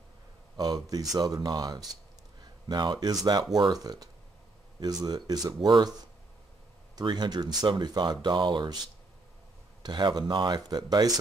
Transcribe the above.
of these other knives. Now, is that worth it? Is it worth $375 to have a knife that